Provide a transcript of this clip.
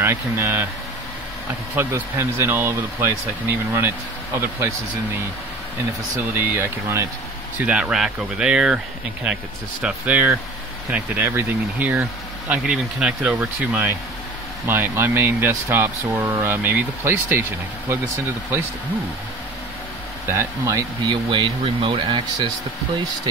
I can plug those PEMs in all over the place. I can even run it other places in the facility. I could run it to that rack over there and connect it to stuff there, connect it to everything in here. I could even connect it over to my main desktops or maybe the PlayStation. I could plug this into the PlayStation. Ooh, that might be a way to remote access the PlayStation.